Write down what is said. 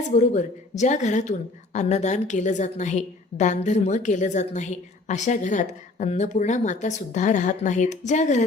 त्याचबरोबर ज्या घरातून अन्नदान केलं जात नाही, दानधर्म केलं जात नाही, अशा घरात अन्नपूर्णा माता सुद्धा राहत नाहीत. ज्या घरात